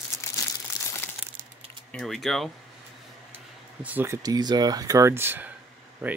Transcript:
Here we go. Let's look at these cards right